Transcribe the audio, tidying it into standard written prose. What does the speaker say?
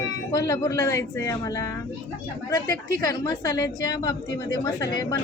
कोल्हापूरला जायचं आहे आम्हाला. प्रत्येक ठिकाण मसाल्याच्या बाबतीमध्ये मसाले.